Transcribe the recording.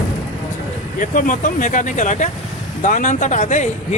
ఎక్కువ మొత్తం మెకానికల్ అంటే దానంతట అదే.